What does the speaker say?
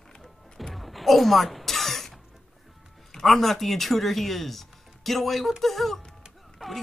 Oh my! I'm not the intruder, he is. Get away, what the hell? What are